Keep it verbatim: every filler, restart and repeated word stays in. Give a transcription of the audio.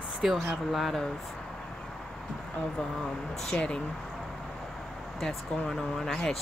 Still have a lot of, of, um, shedding that's going on. I had